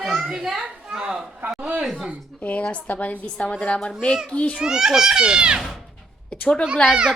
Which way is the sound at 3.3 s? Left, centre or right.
Left.